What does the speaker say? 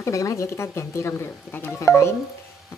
Oke, bagaimana jika kita ganti ROM dulu? Kita ganti file lain.